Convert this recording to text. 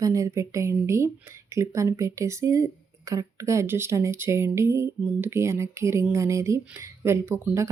అనేది పెట్టేయండి. క్లిప్ అని పెట్టేసి కరెక్ట్గా అడ్జస్ట్ అనేది చేయండి. ముందుకి వెనక్కి రింగ్ అనేది వెళ్ళిపోకుండా.